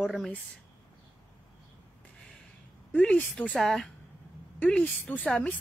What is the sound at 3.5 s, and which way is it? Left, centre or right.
Speech, centre.